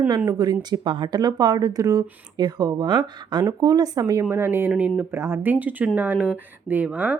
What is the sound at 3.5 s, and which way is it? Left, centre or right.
Speech, right.